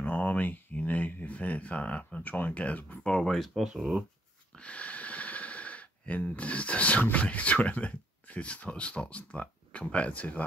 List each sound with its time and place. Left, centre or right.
0.0 s speech: left
3.3 s speech: centre
4.6 s speech: left